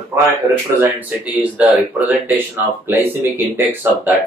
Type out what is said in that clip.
represents? It is the representation of glycemic index of that